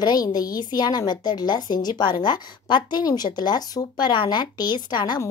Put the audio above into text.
இந்த ஈஸியான மெத்தடில் செஞ்சு பாருங்கள். 10 நிமிஷத்தில் சூப்பரான டேஸ்டான.